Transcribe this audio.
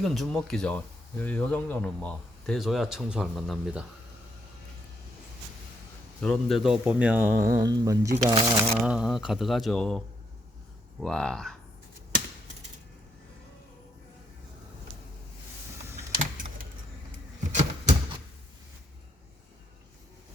이건 주먹기죠. 요 정도는 뭐 대줘야 청소할 만합니다. 요런 데도 보면 먼지가 가득하죠. 와.